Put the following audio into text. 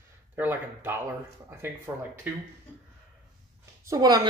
They're like $1, I think, for like two. So what I'm